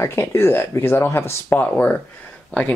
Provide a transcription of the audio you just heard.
I can't do that because I don't have a spot where I can